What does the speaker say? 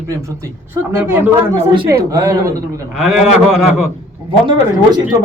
প্রেম সত্যি। আপনার বন্ধ সত্যি প্রেম, 5 বছরের করেন না, ওইসব তো। প্রেম। হ্যাঁ, বন্ধ করবে কেন? আরে রাখো রাখো। বন্ধ করেন ওইসব তো।